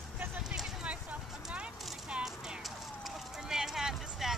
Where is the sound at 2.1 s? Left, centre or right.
Centre.